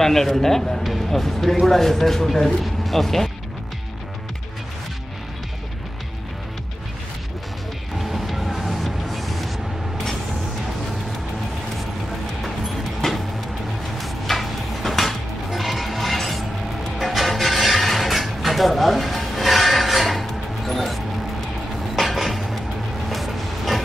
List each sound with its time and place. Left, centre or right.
0.0 s speech: centre
8.0 s music: centre
12.1 s music: centre
21.9 s a sound: centre
23.0 s music: centre